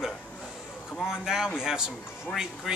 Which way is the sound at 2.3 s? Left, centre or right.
Left.